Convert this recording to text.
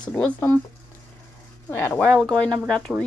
Wisdom. I had a while ago, I never got to read.